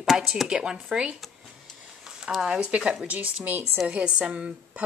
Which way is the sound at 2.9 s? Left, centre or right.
Right.